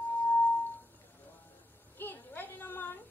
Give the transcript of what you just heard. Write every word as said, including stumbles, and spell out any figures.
Kid, ready now, man?